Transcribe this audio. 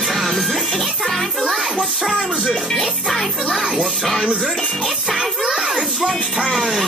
Time is it? It's time for lunch. What time is it? It's time for lunch. What time is it? It's time for lunch. It's lunchtime.